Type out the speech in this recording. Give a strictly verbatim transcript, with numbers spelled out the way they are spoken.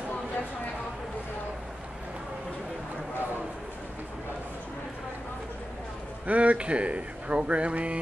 That's why I offered to help. Okay, programming.